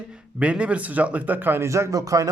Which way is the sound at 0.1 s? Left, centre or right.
Right.